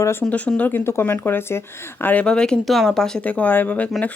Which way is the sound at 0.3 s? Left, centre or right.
Left.